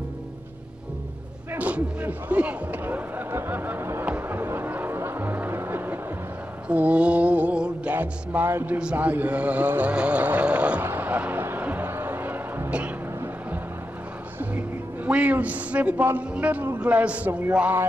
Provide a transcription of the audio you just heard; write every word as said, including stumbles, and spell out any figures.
Oh, that's my desire. We'll sip a little glass of wine.